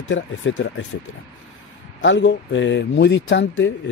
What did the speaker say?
Etcétera, etcétera, etcétera. Algo muy distante.